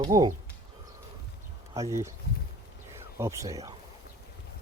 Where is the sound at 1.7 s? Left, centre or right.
Centre.